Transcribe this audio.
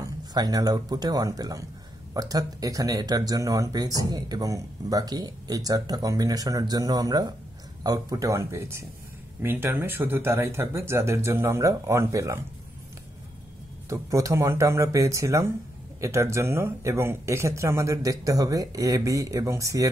Final আউটপুটে 1 পেলাম। অর্থাৎ এখানে এটার জন্য 1 পেয়েছি এবং বাকি এই চারটা কম্বিনেশনের জন্য আমরা আউটপুটে 1 পেয়েছি। মিন টার্মে শুধু তারাই থাকবে যাদের জন্য আমরা 1 পেলাম। তো প্রথম 1টা আমরা পেয়েছিলাম এটার জন্য, এবং এক্ষেত্রে আমাদের দেখতে হবে এ, বি এবং সি এর।